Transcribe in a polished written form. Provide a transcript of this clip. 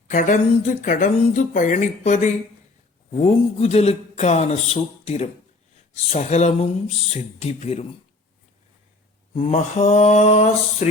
கடந்து கடந்து பயணிப்பதே ஓங்குதலுக்கான சூத்திரம். சகலமும் சித்தி பெறும். மகா.